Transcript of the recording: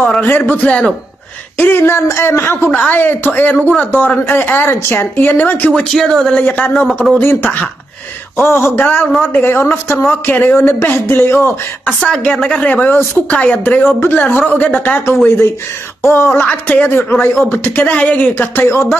Dooran reer Puntlandow inaynan maxaan ku dhahay naguna dooran Aaranjan iyo nimankii wejiyadooda la yaqaano maqnuudiinta ahaa oo gadaal noo dhigay oo nafta noo keenay oo na bahdilay oo asaagee naga reebay oo isku kaayadiray oo Puntland hore uga dhaqaaqi weyday oo lacagtayadii cunay oo tikadahayagii gatay oo.